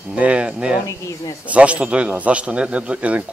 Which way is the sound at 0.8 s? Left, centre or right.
Left.